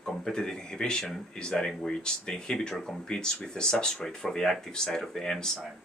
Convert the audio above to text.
Competitive inhibition is that in which the inhibitor competes with the substrate for the active site of the enzyme.